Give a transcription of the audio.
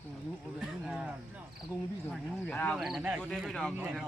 ဟိုလူဟိုတယ်လူမှာအကုန်မပြည့်စုံဘူးတဲ့ အဲ့ဒါကိုကြိုတင်ပြီးတော့